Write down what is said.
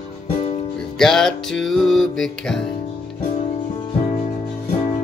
We've got to be kind.